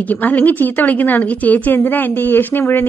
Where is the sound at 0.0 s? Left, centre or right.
Left.